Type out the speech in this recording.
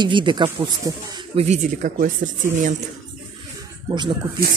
Виды капусты. Вы видели, какой ассортимент можно купить.